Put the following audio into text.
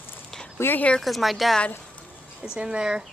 We are here because my dad is in there.